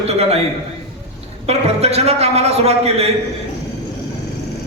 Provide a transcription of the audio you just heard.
का नाही, पण प्रत्यक्षाला कामाला सुरुवात केली.